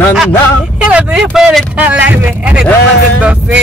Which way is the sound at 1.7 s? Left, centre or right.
Right.